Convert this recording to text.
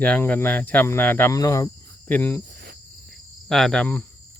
ยางก็หน้าช้ำหน้าดำเนาะครับ เป็น หน้าดำ